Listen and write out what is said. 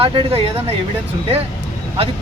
గా ఏదైనా ఎవిడెన్స్ ఉంటే అది.